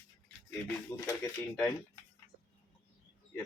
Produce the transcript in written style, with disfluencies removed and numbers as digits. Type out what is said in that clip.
ये 20 बूंद करके 3 टाइम। ये।